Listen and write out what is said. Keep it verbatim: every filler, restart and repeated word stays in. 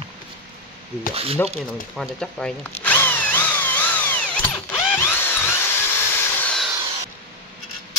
Vì inox nên là mình khoan cho chắc tay nhé.